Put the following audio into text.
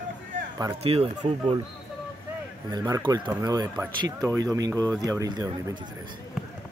Partido de fútbol en el marco del torneo de Pachito, hoy domingo 2 de abril de 2023.